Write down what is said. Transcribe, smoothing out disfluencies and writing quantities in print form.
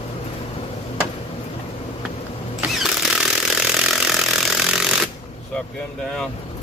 Suck them down.